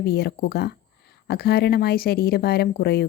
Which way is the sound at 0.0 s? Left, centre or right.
Left.